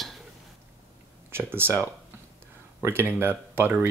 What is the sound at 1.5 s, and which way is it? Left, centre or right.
Speech, right.